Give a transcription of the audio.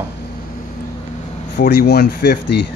4150.